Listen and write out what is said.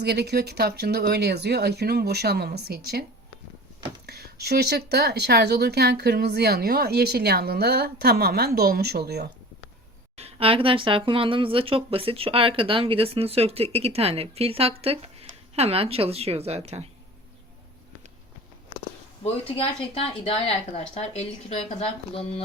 Gerekiyor. Kitapçığında öyle yazıyor. Akünün boşalmaması için. Şu ışık da şarj olurken kırmızı yanıyor. Yeşil yandığında da tamamen dolmuş oluyor. Arkadaşlar, kumandamız da çok basit. Şu arkadan vidasını söktük. İki tane pil taktık. Hemen çalışıyor zaten. Boyutu gerçekten ideal arkadaşlar. 50 kiloya kadar kullanılabilir.